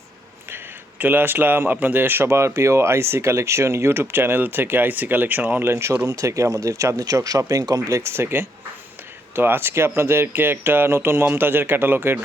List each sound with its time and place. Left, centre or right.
0.5 s speech: right
5.7 s speech: right